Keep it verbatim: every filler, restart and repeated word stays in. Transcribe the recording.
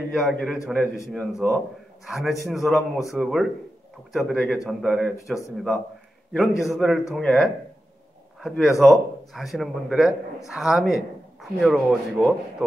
이야기를 전해주시면서 삶의 진솔한 모습을 독자들에게 전달해 주셨습니다. 이런 기사들을 통해 파주에서 사시는 분들의 삶이 풍요로워지고 또